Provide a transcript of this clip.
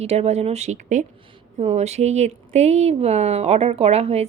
Guitar বাজানো শিখবে। তো সেই এতেই অর্ডার করা হয়েছে।